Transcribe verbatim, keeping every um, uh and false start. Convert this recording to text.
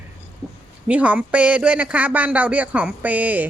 มีหอมเปรย์ด้วยนะคะ บ้านเราเรียกหอมเปรย์